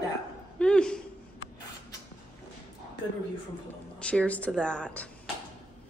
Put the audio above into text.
That. Good review from Paloma. Cheers to that.